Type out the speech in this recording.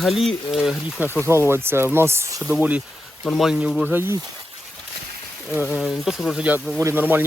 Взагалі, гріх на що жалуватися, у нас ще доволі нормальні урожаї. Не то, що врожаї, а доволі нормальні.